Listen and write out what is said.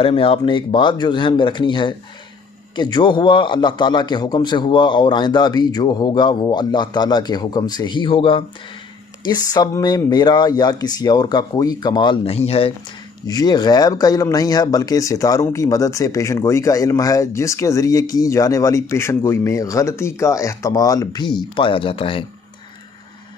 में आपने एक बात जो जहन में रखनी है कि जो हुआ अल्लाह ताला के हुक्म से हुआ और आइंदा भी जो होगा वो अल्लाह ताला के हुक्म से ही होगा। इस सब में मेरा या किसी और का कोई कमाल नहीं है। ये गैब का इल्म नहीं है बल्कि सितारों की मदद से पेशनगोई का इल्म है, जिसके ज़रिए की जाने वाली पेशनगोई में गलती का एहतमाल भी पाया जाता है।